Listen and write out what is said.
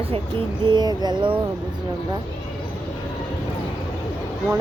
সে কি দিয়ে গেল বুঝলাম না। মনে।